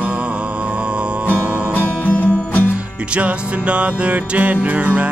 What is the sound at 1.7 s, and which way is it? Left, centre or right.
Music, left.